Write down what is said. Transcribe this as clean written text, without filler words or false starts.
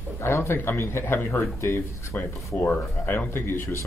I don't think, I mean, having heard Dave explain it before, I don't think the issue is so